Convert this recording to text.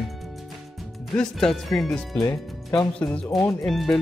This touchscreen display comes with its own inbuilt